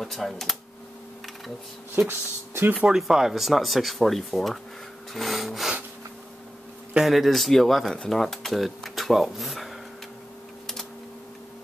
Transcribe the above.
What time is it? Oops. 2:45. It's not 6:44. 2. And it is the 11th, not the 12th.